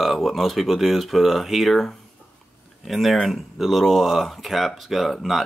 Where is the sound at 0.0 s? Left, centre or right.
Centre.